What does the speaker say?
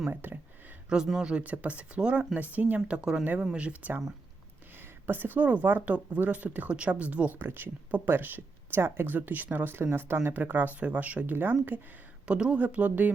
Розмножується пасифлора насінням та кореневими живцями. Пасифлору варто виростити хоча б з двох причин. По-перше, ця екзотична рослина стане прикрасою вашої ділянки. По-друге, плоди.